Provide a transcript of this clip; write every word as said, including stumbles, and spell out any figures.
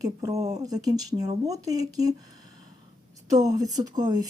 Про закінчені роботи, які сто відсотків.